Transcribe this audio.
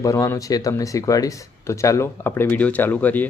ભરવાનું છે એ તમને શીખવાડીશ. તો ચાલો, આપણે વિડીયો ચાલુ કરીએ.